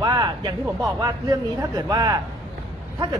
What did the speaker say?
ว่าอย่างที่ผมบอกว่าเรื่องนี้ถ้าเกิด